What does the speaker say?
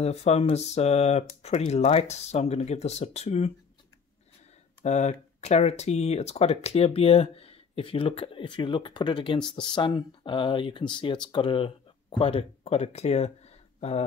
The foam is pretty light, so I'm going to give this a 2. Clarity, it's quite a clear beer. If you look, put it against the sun, you can see it's got a quite a clear